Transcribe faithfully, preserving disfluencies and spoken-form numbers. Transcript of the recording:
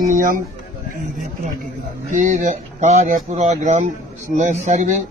नियम के का रैपुरा ग्राम में सर्वे।